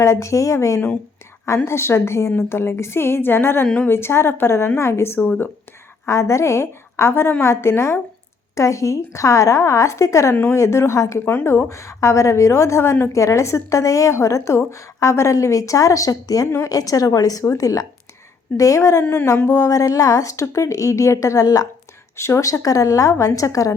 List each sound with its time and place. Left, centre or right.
0.0 s a woman's voice: left
11.3 s a woman's voice: left
11.7 s a woman's voice: left
19.0 s a woman's voice: left
19.5 s a woman's voice: left